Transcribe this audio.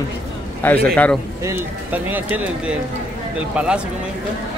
Ha de ser caro. También aquel, el del palacio, ¿cómo dice usted?